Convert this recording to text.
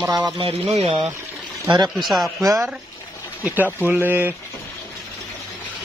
Merawat merino ya harap bersabar, tidak boleh.